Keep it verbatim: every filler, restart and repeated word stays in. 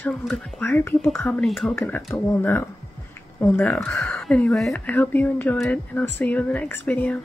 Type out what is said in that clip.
We'll be like, why are people commenting coconut? But we'll know. We'll know. Anyway, I hope you enjoyed, and I'll see you in the next video.